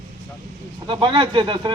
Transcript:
आता बघायचे दसऱ्या.